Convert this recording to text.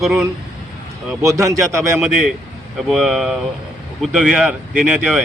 करून बौद्धांच्या ताब्यामध्ये बुद्धविहार देण्यात यावे.